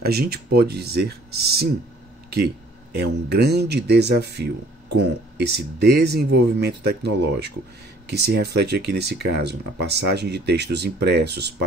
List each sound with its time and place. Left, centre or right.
0.0 s speech: right